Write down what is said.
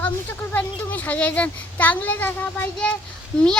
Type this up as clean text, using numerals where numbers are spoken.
स्वामीच्या कृपेने तुम्ही सगळेजण चांगलेच असा पाहिजे. मी.